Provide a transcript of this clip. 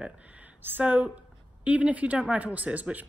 So even if you don't ride horses, which